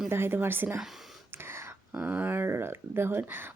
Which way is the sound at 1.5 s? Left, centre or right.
Right.